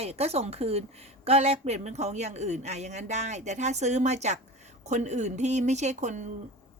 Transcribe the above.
ก็ส่งคืนก็แลกเปลี่ยนเป็นของอย่างอื่นอ่ะอย่างนั้นได้ แต่ถ้าซื้อมาจากคนอื่นที่ไม่ใช่คน